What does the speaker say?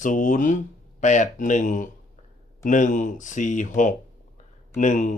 081 146 1